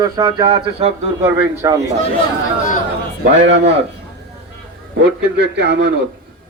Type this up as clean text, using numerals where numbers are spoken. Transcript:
দশা যা আছে সব দূর করবে ইনশাআল্লাহ। ভাইয়ের আমার, ভোট কিন্তু একটি আমানত।